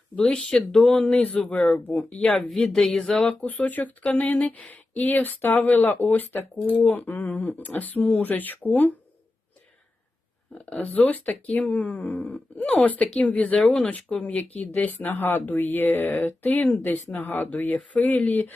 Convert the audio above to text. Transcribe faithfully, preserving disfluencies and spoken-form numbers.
Ближче до низу виробу я відрізала кусочок тканини і вставила ось таку смужечку з ось таким, ну, ось таким візеруночком, який десь нагадує тин, десь нагадує филі.